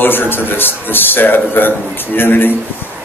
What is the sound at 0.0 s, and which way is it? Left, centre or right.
Speech, left.